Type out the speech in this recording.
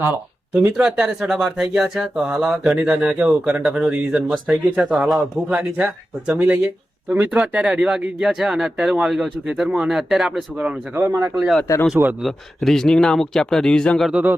હાલો તો મિત્રો, અત્યારે 12:30 થઈ ગયા છે. તો હાલો, ગણિત અને કેવું કરંટ અફેરનું રિવિઝન મસ્ત થઈ ગયું છે. તો હાલો, ભૂખ લાગી છે તો જમી લઈએ. તો મિત્રો, અત્યારે 2:30 વાગી ગયા છે અને અત્યારે હું આવી ગયો છું ખેતરમાં. અને અત્યારે આપણે શું કરવાનું છે ખબર? મારા કલેજા, અત્યારે હું શું કરતો હતો? રિઝનિંગના અમુક ચેપ્ટર રિવિઝન કરતો હતો.